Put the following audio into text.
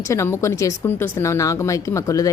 నమ్ముకొని చేసుకుంటూ వస్తున్నాం నాగమయ్యకి మా కులదైవం.